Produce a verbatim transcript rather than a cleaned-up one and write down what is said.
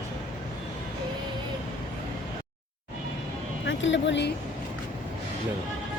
আঙ্কেলে বলি। না।